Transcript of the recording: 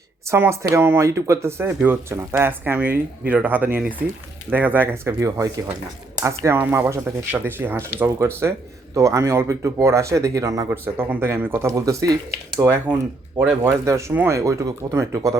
6 মাস থেকে আমার মা ইউটিউব করতেছে, ভিউ হচ্ছে না। তাই আজকে আমি এই ভিডিওটা হাতে নিয়ে নিছি। দেখা যাক আজকে ভিউ হয় কি হয় না। আজকে আমার মা বাসা থেকে একটা দেশি হাঁস জব করছে। তো আমি অল্প একটু পর আসে দেখি রান্না করছে, তখন থেকে আমি কথা বলতেছি। তো এখন পরে ভয়েস দেওয়ার সময় ওইটুকু প্রথমে একটু কথা।